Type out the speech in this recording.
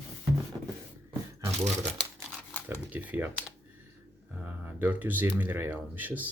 Ha, bu arada tabii ki fiyat 420 liraya almışız.